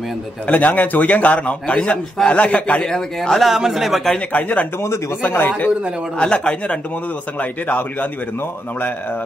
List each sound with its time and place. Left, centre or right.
0.5 s a man's voice: left
2.8 s a man's voice: centre
4.3 s a man's voice: left
5.2 s speech: left
6.1 s a man's voice: centre
7.3 s speech: left